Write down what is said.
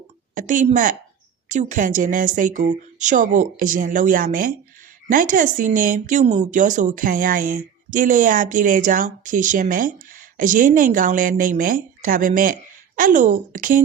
အသိအမှတ်ပြုခံချင်တဲ့စိတ်ကိုလျှော့ဖို့အရင်လုပ်ရမယ်။နိုင်ထက်စီးနှင်းပြုမှုပြောဆိုခံရရင်ပြေလည်ရာပြေလည်ကြောင်းဖြေရှင်းမယ်။အရေးနှိမ်ကောင်းလဲနှိမ်မယ်။ဒါပေမဲ့အဲ့လိုအခင်း